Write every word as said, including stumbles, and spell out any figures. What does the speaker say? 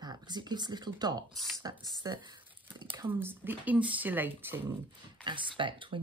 That, because it gives little dots. That's the, it comes the insulating aspect when